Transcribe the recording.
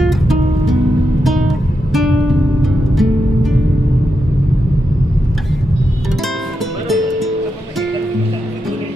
(no speech)